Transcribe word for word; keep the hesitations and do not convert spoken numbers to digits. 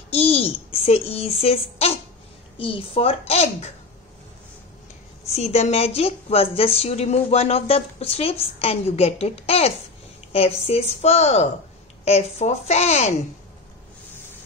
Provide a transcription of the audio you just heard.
E, say E says E. E for egg. See the magic was just you remove one of the strips and you get it F. F says fur. F for fan.